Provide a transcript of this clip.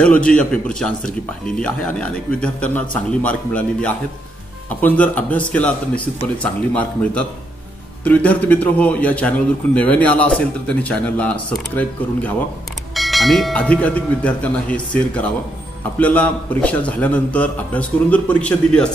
Biology या पेपरची answer की पाहिलेली आहे आणि अनेक विद्यार्थ्यांना चांगली मार्क मिळालेली आहेत. आपण जर अभ्यास केला तर निश्चितपणे चांगली मार्क मिळतात. तर विद्यार्थी मित्र हो, या चॅनलवर कोणी नव्याने आला असेल तर त्यांनी चॅनलला सबस्क्राईब करून घ्यावं आणि अधिकाधिक विद्यार्थ्यांना हे शेअर करावं. आपल्याला परीक्षा झाल्यानंतर अभ्यास करून जर परीक्षा दिली असेल.